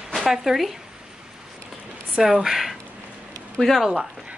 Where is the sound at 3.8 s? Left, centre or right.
Centre.